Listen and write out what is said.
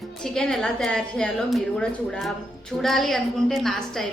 Chicken ఎలా తయారు చేయాలో మీరు కూడా చూడాలి అనుకుంటే నా స్టైల్.